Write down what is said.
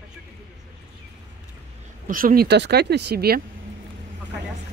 Ну, чтобы не таскать на себе. А коляска?